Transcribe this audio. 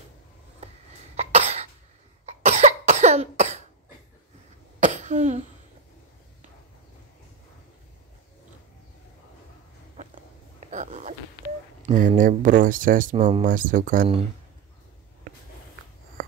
Nah, ini proses memasukkan.